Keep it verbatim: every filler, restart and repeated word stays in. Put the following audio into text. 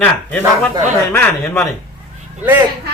นั่นเห็นบ่มันมันให้มานี่เห็นบ่นี่ เลข